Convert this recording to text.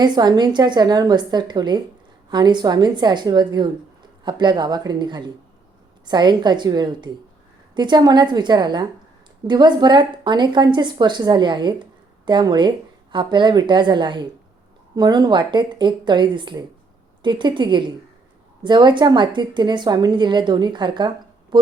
स्वामींच्या चरणावर मस्तक ठेवले आणि स्वामींचे आशीर्वाद घेऊन आपल्या गावाकडे निघाली. सायंकाळची वेळ होती. तिच्या मनात विचार आला, दिवसभरात अनेकांचे स्पर्श झाले आहेत, त्यामुळे आपल्याला विटाळ झाला आहे. म्हणून वाटेत एक तळे दिसले, तिथे ती गेली. जवळच्या मातीत तिने स्वामींनी दिलेल्या दोन्ही खारका.